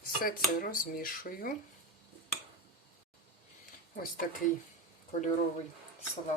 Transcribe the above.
Все це розмішую. Ось такий кольоровий салат.